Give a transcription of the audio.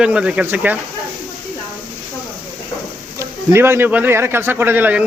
ಹೆಂಗೆ ಬಂದ್ರಿ ಕೆಲಸಕ್ಕೆ? ನೀವಾಗ ನೀವು ಬಂದರೆ ಯಾರೋ ಕೆಲಸ ಕೊಡೋದಿಲ್ಲ, ಹೆಂಗೆ?